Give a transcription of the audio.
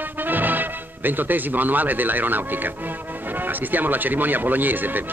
28° annuale dell'aeronautica. Assistiamo alla cerimonia bolognese per